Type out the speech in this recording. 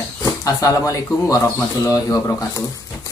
Assalamualaikum warahmatullahi wabarakatuh.